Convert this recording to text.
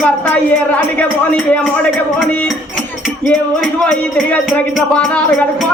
భర్త ఏ రాటికి పోని, ఏ మోడకి పోని, ఏ ఊరికి పోయి తిరిగి వచ్చిన గిట్ల పాదాలు కడుక్కో.